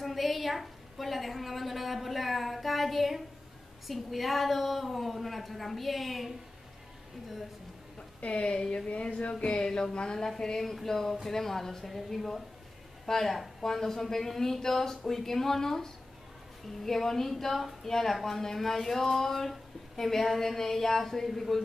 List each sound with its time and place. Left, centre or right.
0.0 s a woman's voice: centre
8.2 s speech: left
9.7 s speech: centre